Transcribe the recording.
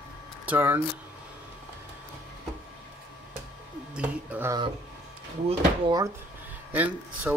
Turn the wood board, and so